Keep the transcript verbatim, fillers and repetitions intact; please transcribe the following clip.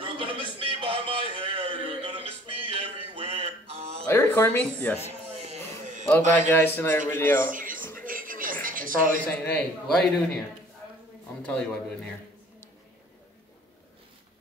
You're gonna miss me by my hair. You're gonna miss me everywhere. Are you recording me? Yes. Welcome back, guys, to another video. You're probably saying, hey, what are you doing here? I'm gonna tell you what I'm doing here.